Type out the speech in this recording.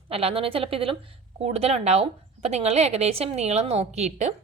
അല്ലാന്നുണ്ടെങ്കിൽ ചിലപ്പോൾ ഇതിലും കൂടുതലുണ്ടാവും. അപ്പോൾ നിങ്ങൾ ഏകദേശം നീളം നോക്കിയിട്ട്.